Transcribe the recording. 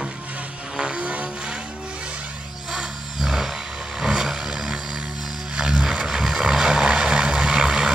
(no speech)